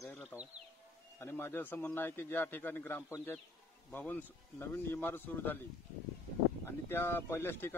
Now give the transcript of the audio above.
कार्यरत आहो आणि माझं असं म्हणणं आहे की ज्या ठिकाणी ग्रामपंचायत भवन नवीन इमारत सुरू झाली आणि त्या पहिल्याच ठिकाणी.